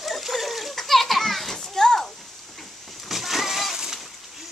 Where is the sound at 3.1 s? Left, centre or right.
Centre.